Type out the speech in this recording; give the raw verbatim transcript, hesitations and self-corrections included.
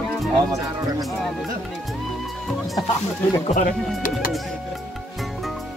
अब।